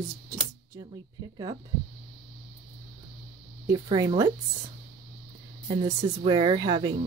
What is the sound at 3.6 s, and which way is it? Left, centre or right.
Speech, centre.